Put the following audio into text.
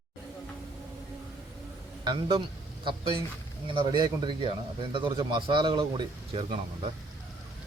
രണ്ടും കപ്പയും ഇങ്ങനെ റെഡി ആയിക്കൊണ്ടിരിക്കുകയാണ്. അപ്പോൾ ഇതിന്റെ കുറച്ച് മസാലകളും കൂടി ചേർക്കണമെന്നുണ്ട്.